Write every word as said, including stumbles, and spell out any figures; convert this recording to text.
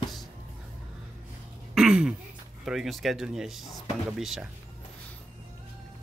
Pero yung schedule niya is panggabi siya.